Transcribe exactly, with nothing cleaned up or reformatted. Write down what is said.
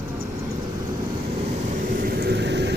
(no speech)